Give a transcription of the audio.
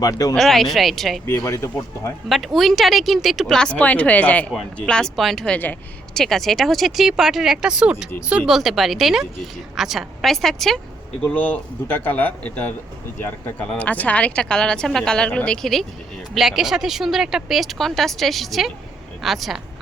Birthday অনুষ্ঠানে, right right বিয়ে বাড়িতে পড়তে হয়। বাট উইন্টারে কিন্তু একটু প্লাস পয়েন্ট হয়ে যায়, প্লাস পয়েন্ট হয়ে যায়। ঠিক আছে, এটা হচ্ছে থ্রি পার্টের একটা স্যুট, স্যুট বলতে পারি, তাই না? জি। আচ্ছা, প্রাইস থাকছে? এগুলো দুটা কালার, এটার এই যে আরেকটা কালার আছে। আচ্ছা, আরেকটা কালার আছে, আমরা কালারগুলো দেখিয়ে দিই। ব্ল্যাকের সাথে সুন্দর একটা পেস্ট কন্ট্রাস্ট এসেছে। আচ্ছা।